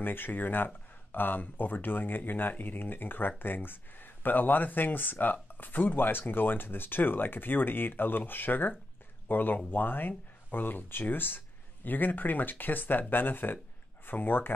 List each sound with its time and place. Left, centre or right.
0.0 s speech: left